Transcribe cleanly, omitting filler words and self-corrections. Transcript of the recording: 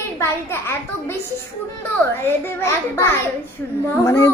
বাড়িটা এত বেশি সুন্দর, আর এদের বাড়িটা একবারে আরো সুন্দর। মানে।